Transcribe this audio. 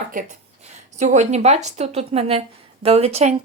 Маркет. Сьогодні, бачите, тут мене далеченько.